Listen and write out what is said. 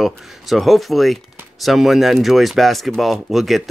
So hopefully someone that enjoys basketball will get